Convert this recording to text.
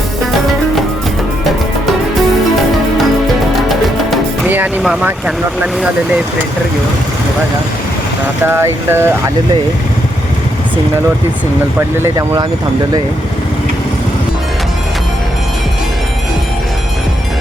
मी आणि मामा कॅनॉटला निघालेले आहे प्रिंटर घेऊन. हे बघा, आता इकडं आलेलो आहे सिग्नलवरती, सिग्नल पडलेलं आहे, त्यामुळे आम्ही थांबलेलो आहे.